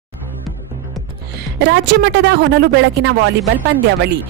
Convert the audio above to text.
ರಾಜ್ಯಮಟ್ಟದ ಹೊನಲು ಬೆಳಕಿನ ವಾಲಿಬಾಲ್ ಪಂದ್ಯಾವಳಿ.